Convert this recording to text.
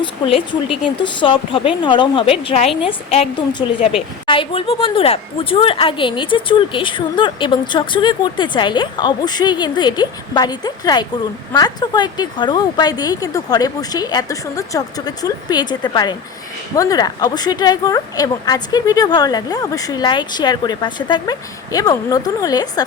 করলে চুলটি কিন্তু সফট হবে, নরম হবে, ড্রাইনেস একদম চলে যাবে। তাই বলবো বন্ধুরা, পুজোর আগে নিজের চুলকে সুন্দর এবং চকচকে করতে চাইলে অবশ্যই কিন্তু এটি বাড়িতে ট্রাই করুন। মাত্র কয়েকটি ঘরোয়া উপায় দিয়েই কিন্তু ঘরে বসেই এত সুন্দর চকচকে চুল পেয়ে যেতে পারেন। বন্ধুরা, অবশ্যই ট্রাই করুন এবং আজকের ভিডিও ভালো লাগলে অবশ্যই লাইক, শেয়ার করে পাশে থাকবেন এবং নতুন হলে।